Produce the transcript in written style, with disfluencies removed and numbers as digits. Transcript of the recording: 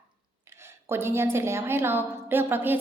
กดยืนยันเสร็จแล้วให้เราเลือกประเภท